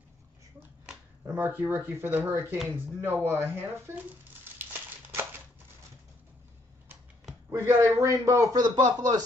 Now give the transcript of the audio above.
And a marquee rookie for the Hurricanes, Noah Hanifin. We've got a rainbow for the Buffalo